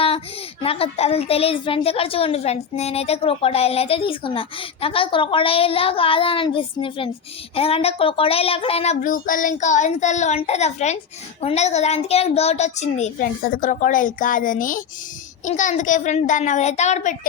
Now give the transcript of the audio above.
నాకు అసలు తెలియదు ఫ్రెండ్స్. ఇక్కడ చూడండి ఫ్రెండ్స్, నేనైతే క్రొకోడైల్ని అయితే తీసుకున్నా. నాకు అది క్రొకోడైలా కాదా అని అనిపిస్తుంది ఫ్రెండ్స్. ఎందుకంటే క్రొకోడైల్ ఎక్కడైనా బ్లూ కలర్ ఇంకా ఆరెంజ్ కలర్ ఉంటుందా ఫ్రెండ్స్? ఉండదు కదా. అందుకే నాకు డౌట్ వచ్చింది ఫ్రెండ్స్, అది క్రొకోడైల్ కాదని. ఇంకా అందుకే ఫ్రెండ్స్ దాన్ని నాకైతే అక్కడ పెట్టే.